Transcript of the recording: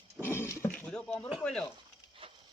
બધો કોમરું બોલ્યો.